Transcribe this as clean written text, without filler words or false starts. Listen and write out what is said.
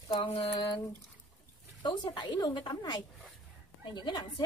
Còn Tú sẽ tẩy luôn cái tấm này. Thì những cái lần xếp.